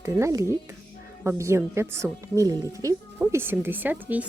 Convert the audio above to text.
Наліт, об'єм 500 мл по 88.